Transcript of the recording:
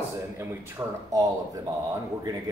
And we turn all of them on, we're going to get